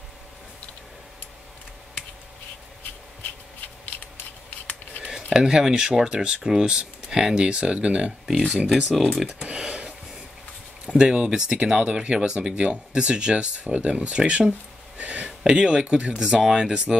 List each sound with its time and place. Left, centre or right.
5.0 s speech: centre
8.9 s speech: centre
9.2 s speech: centre
9.5 s a sound: right
10.9 s speech: centre